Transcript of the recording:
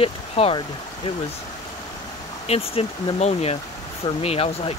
Hit hard. It was instant pneumonia for me. I was like,